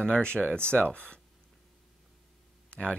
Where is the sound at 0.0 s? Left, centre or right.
Left.